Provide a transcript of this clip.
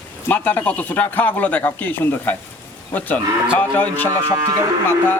মাথাটা কত ছোট, আর খাওয়াগুলো দেখাও কি সুন্দর খায়, বুঝছেন? খাওয়াটাও ইনশাল্লাহ সব ঠিক আছে। মাথা।